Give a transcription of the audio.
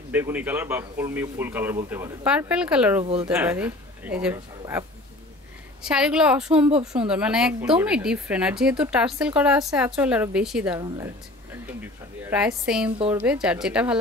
বেগুনি কালার বা কলমি ফুল কালার বলতে পারেন, পার্পল কালারও বলতে পারি। এই যে শাড়িগুলো অসম্ভব সুন্দর, মানে একদমই ডিফারেন্ট। আর যেহেতু টার্সেল করা আছে আঁচল, আরো বেশি দারুণ লাগছে। একদম different. Price same পড়বে, যার যেটা ভালো।